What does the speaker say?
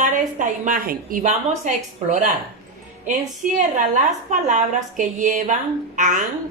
Esta imagen y vamos a explorar. Encierra las palabras que llevan an.